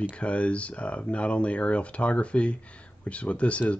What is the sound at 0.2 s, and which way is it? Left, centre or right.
Speech, centre.